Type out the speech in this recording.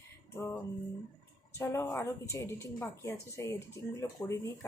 তো চলো, আরও কিছু এডিটিং বাকি আছে, সেই এডিটিংগুলো করে নিই।